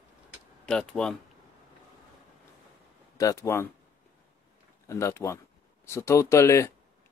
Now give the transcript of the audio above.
That one, that one, and that one. So totally.